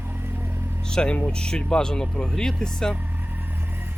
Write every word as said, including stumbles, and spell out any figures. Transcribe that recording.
Ще йому чуть-чуть бажано прогрітися.